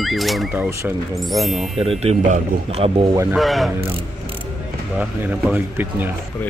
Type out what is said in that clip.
21,000. Ganda, no? Pero ito yung bago. Nakabowa na. Yan lang. Diba? Yan ang panghigpit niya.